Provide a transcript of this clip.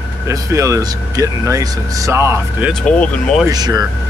This field is getting nice and soft. It's holding moisture.